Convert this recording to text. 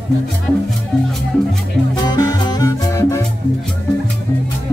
(no speech)